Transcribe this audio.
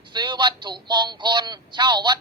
ซื้อวัตถุมงคล เช่าวัต